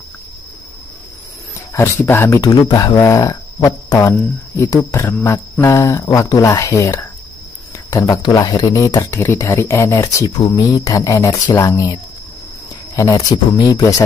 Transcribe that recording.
Harus dipahami dulu bahwa weton itu bermakna waktu lahir. Dan waktu lahir ini terdiri dari energi bumi dan energi langit. Energi bumi biasa